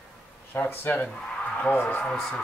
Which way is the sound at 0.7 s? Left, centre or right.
Left.